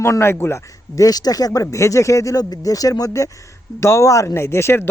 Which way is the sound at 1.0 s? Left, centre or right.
Left.